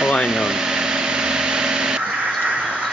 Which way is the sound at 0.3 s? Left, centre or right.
Centre.